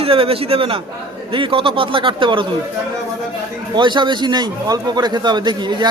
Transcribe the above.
দেবে, বেশি দেবে না। দেখি কত পাতলা কাটতে পারো তুমি। পয়সা বেশি নেই, অল্প করে খেতে হবে। দেখি এই যে।